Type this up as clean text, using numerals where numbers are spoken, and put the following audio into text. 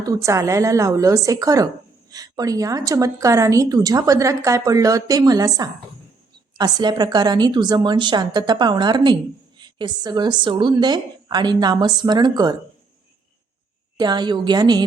तू चालायला लावलंस हे खरं, पण या चमत्काराने तुझ्या पदरात काय पडलं ते मला सांग. असल्या प्रकाराने तुझं मन शांतता पावणार नाही. हे सगळं सोडून दे आणि नामस्मरण कर. त्या योग्याने.